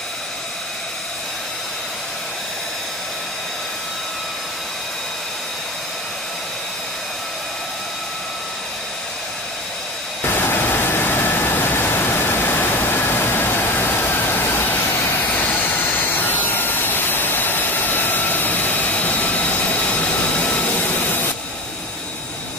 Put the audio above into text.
(no speech)